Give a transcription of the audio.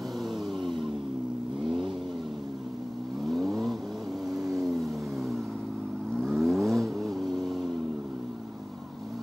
(no speech)